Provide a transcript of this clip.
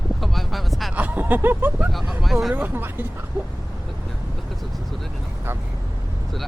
เอาไม้มาสั้นเอาไม้ ผมนึกว่าไม้ยาว เดี๋ยวสุดสุดสุดได้เลยเนาะ ครับ สุดละ